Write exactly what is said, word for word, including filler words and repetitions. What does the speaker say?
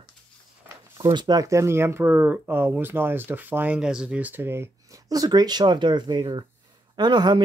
Of course, back then the Emperor uh, was not as defined as it is today. This is a great shot of Darth Vader. I don't know how many.